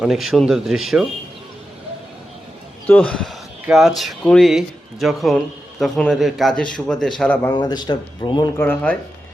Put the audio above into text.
অনেক সুন্দর দৃশ্য। তো কাজ করি যখন, তখন এদের কাজের সুবাদে সারা বাংলাদেশটা ভ্রমণ করা হয়।